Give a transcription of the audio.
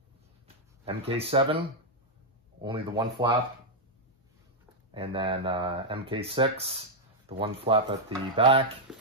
MK7, only the one flap. And then MK6, the one flap at the back.